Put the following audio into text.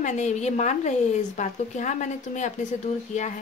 मैंने ये मान रहे हैं इस बात को कि हाँ मैंने तुम्हें अपने से दूर किया है।